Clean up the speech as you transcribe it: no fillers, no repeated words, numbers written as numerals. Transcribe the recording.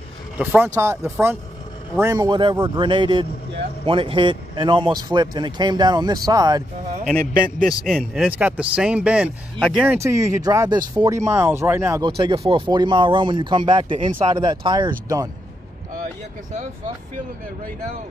The front rim or whatever grenaded when it hit and almost flipped, and it came down on this side and it bent this in, and it's got the same bend. I guarantee you, you drive this 40 miles right now, go take it for a 40-mile run. When you come back, the inside of that tire is done. Yeah, because I'm feeling it right now.